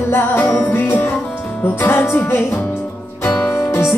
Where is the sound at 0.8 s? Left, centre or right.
Left.